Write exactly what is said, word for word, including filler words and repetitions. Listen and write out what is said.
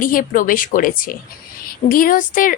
গৃহে প্রবেশ করেছে। গৃহস্থের।